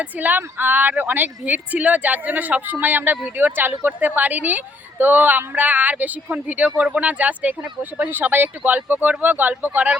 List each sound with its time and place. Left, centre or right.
0.0 s speech: right